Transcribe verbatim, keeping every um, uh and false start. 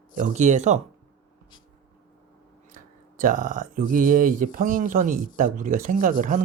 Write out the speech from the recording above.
여기에서 자, 여기에 이제 평행선이 있다고 우리가 생각을 하는.